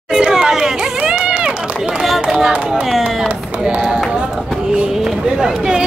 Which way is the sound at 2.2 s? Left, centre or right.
Centre.